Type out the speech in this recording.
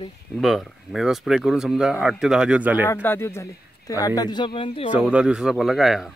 बरं, म्हणजे स्प्रे करून समजा 8 ते 10 दिवस झाले. 8-10 दिवस झाले. ते 8-10 दिवसापर्यंत. 14 दिवसाचा पालक आहे हा.